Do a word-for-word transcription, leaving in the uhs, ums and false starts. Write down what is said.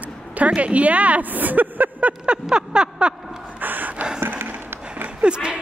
Target, yes!